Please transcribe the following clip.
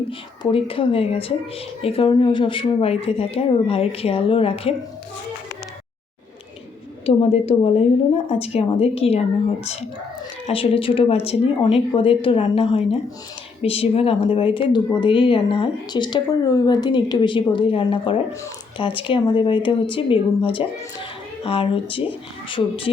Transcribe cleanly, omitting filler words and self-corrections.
পরীক্ষা হয়ে গেছে, এ কারণে ও সবসময় বাড়িতে থাকে আর ওর ভাইয়ের খেয়ালও রাখে। তোমাদের তো বলাই হলো না আজকে আমাদের কী রান্না হচ্ছে। আসলে ছোটো বাচ্চা নিয়ে অনেক পদের তো রান্না হয় না, বেশিরভাগ আমাদের বাড়িতে দু পদেরই রান্না হয়। চেষ্টা করি রবিবার দিন একটু বেশি পদের রান্না করার। তা আজকে আমাদের বাড়িতে হচ্ছে বেগুন ভাজা আর হচ্ছে সবজি।